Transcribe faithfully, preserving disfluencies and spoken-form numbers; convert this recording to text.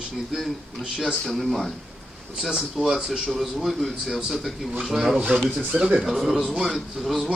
День, на щастя, немає. Оця ситуація, що розгойдується, я все-таки Вона вважаю, розгойдується зсередини. Абсолютно. розгойд-